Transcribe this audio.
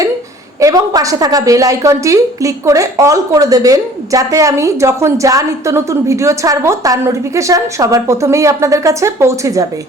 এবং পাশে থাকা বেল আইকনটি ক্লিক করে অল করে দেবেন, যাতে আমি যখন যা নিত্য নতুন ভিডিও ছাড়বো তার নোটিফিকেশান সবার প্রথমেই আপনাদের কাছে পৌঁছে যাবে।